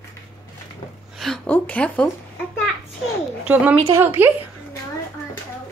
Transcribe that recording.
Oh, careful. That cheese. Do you want Mummy to help you? No, I don't.